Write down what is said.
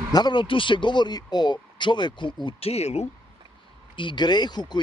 Naravno, tu se govori o čoveku u telu i grehu koji